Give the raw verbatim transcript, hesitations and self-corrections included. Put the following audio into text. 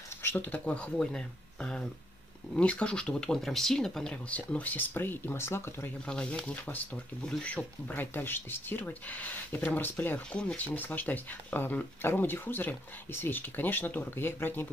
Что-то такое хвойное. Не скажу, что вот он прям сильно понравился, но все спреи и масла, которые я брала, я от них в восторге. Буду еще брать дальше, тестировать. Я прям распыляю в комнате и наслаждаюсь. Аромадиффузоры и свечки, конечно, дорого. Я их брать не буду.